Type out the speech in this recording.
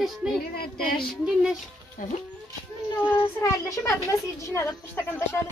እንዴት አደርሽ? እንዴት ነሽ? ምነው ስራ አለሽ? ማትመስይ እጅሽን አጣጥፈሽ ተቀምጠሻል።